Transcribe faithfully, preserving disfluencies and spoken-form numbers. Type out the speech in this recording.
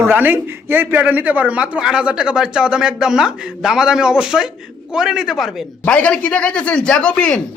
Running এই পেয়ারটা নিতে পারবেন মাত্র আট হাজার টাকা। বাইর চাওয়া দাম একদম না, দামাদামি অবশ্যই করে নিতে পারবেন। ভাই, এখানে কি দেখাইতেছেন? জ্যাকোবিন।